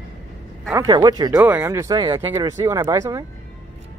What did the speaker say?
I don't care what you're doing. I'm just saying I can't get a receipt when I buy something.